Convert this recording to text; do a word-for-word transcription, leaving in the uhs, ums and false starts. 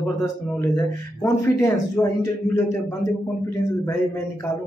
ज़बरदस्त नॉलेज है। कॉन्फिडेंस जो इंटरव्यू लेते हैं बंदे को कॉन्फिडेंस, भाई मैं निकालूँ।